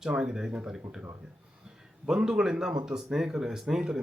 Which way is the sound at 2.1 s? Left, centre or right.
Centre.